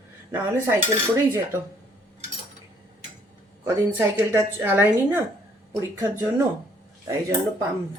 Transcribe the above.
না হলে সাইকেল করেই যেত। কদিন সাইকেলটা চালায়নি না পরীক্ষার জন্য, তাই জন্য।